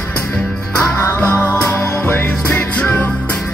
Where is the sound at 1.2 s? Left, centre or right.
Left.